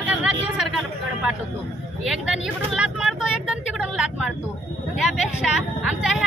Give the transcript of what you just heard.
राज्य सरकारकडे पाठवतो. एकदा इकडून लात मारतो, एकदा तिकडून लात मारतो. त्यापेक्षा आमच्या ह्या